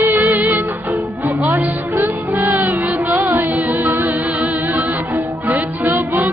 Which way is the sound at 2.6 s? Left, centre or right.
Right.